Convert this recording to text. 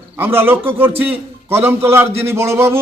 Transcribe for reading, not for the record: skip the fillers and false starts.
আমরা লক্ষ্য করছি কদমতলার যিনি বড়বাবু।